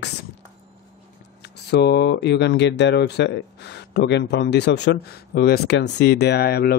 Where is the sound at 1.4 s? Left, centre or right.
Left.